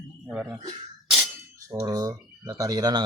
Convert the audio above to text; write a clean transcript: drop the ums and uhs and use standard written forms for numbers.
இங்க பாருங்க. சோறு, இந்த கறியெல்லாம் நாங்கள்.